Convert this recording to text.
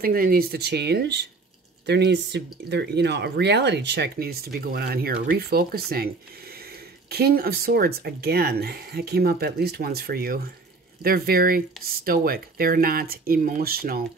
That needs to change. There needs to, you know, a reality check needs to be going on here. Refocusing. King of Swords, again, that came up at least once for you. They're very stoic. They're not emotional.